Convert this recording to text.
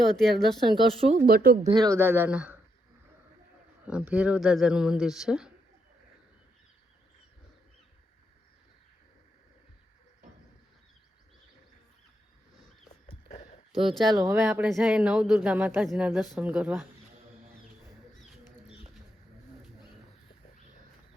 અત્યારે દર્શન કરશું બટુક ભૈરવ દાદાના. આ ભૈરવ દાદાનું મંદિર છે. તો ચાલો હવે આપણે જઈએ નવદુર્ગા માતાજીના દર્શન કરવા.